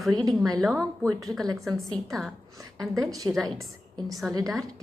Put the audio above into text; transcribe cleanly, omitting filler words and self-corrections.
Reading my long poetry collection Sita, and then she writes, in solidarity.